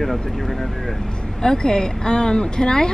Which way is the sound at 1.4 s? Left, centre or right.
Left.